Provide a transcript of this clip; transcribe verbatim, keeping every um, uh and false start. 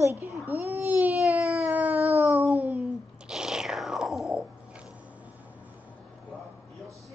Like, yeah.